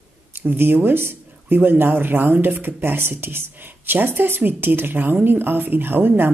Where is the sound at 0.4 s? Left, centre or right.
Right.